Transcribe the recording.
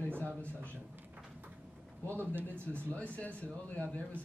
Avos Hashem. All of the mitzvahs loises and all the averos.